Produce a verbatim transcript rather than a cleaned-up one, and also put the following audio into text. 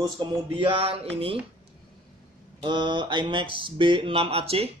Terus kemudian ini eh, iMax B enam A C.